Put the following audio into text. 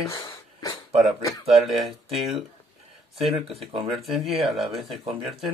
Para prestarle a este 0 que se convierte en 10, a la vez se convierte en